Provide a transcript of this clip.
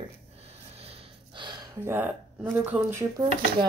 We got another Clone Trooper. We got